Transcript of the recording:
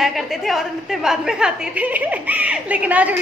करते थे और बाद में खाती थी, लेकिन आज।